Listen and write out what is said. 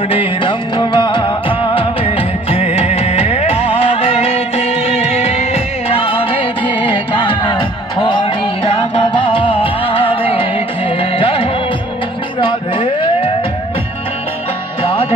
રમવા આવે છે. આવે છે, આવે છે, કાન હોળી રમવા આવે છે. જય હો શ્રી રાધે. રાધે.